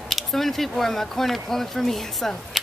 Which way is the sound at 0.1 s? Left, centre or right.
Centre.